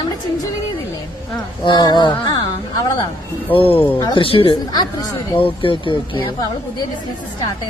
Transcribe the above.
നമ്മുടെ ചിഞ്ചു വിനീതില്ലേ? ആ. അവളതാണ്. ഓ, തൃശ്ശൂര്. ആ, തൃശ്ശൂര്. Okay okay okay. അപ്പൊ അവള് പുതിയ ബിസിനസ് സ്റ്റാർട്ട്.